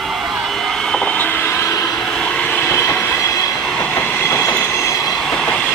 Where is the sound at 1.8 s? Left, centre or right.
Centre.